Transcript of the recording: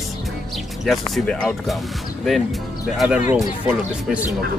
Just to see the outcome. Then the other row, we follow the spacing of the